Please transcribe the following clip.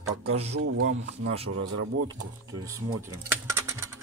Покажу вам нашу разработку. То есть смотрим.